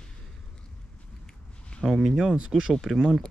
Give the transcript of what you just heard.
А у меня он скушал приманку.